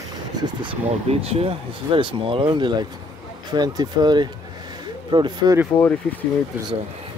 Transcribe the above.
This is the small beach here. It's very small, only like 20, 30, probably 30, 40, 50 meters.